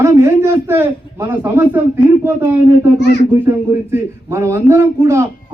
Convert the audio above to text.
మనం ఏం చేస్తే మన సమస్యలు తీరిపోతాయనేటటువంటి విషయం గురించి మనం అందరం కూడా.